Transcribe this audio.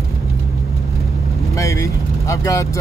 Maybe. I've got